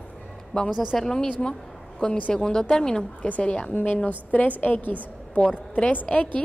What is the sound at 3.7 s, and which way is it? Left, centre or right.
A woman's voice, left.